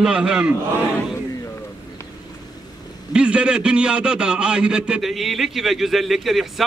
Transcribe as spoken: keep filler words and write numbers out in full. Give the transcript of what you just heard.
Allah'ım. Bizlere dünyada da ahirette de iyilik ve güzellikler ihsan.